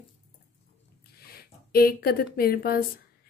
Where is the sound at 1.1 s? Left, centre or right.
Left.